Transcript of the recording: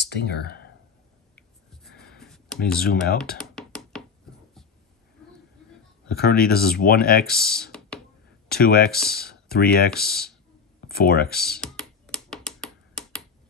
Stinger. Let me zoom out. So currently this is 1x, 2x, 3x, 4x.